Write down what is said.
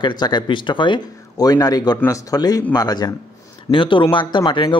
চাকায় পিষ্ট হয়ে ওই নারী ঘটনাস্থলেই মারা যান। নিহত রুমা আক্তার মাটিরাঙ্গা।